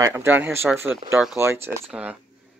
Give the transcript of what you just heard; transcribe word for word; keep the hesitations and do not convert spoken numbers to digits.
Alright, I'm down here. Sorry for the dark lights. It's gonna